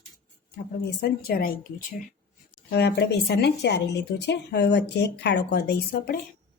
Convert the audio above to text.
આપણું બેસન ચરાઈ ગયું છે. હવે આપણે બેસનને ચારી લીધું છે. હવે વચ્ચે એક ખાડો કરી દઈશું આપણે.